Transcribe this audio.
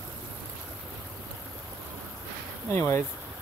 Anyways,